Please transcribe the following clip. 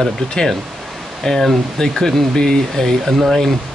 Up to 10. And they couldn't be a 9.